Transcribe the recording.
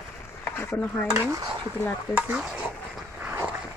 এখনো হয়নি, শুধু লাগতেছি।